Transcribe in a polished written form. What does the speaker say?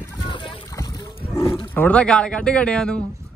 ہن تاں گال کڈھ گڑیاں نوں۔